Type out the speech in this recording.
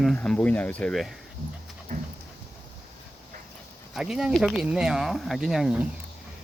안 보이냐 요새 왜? 아기냥이 저기 있네요. 아기냥이.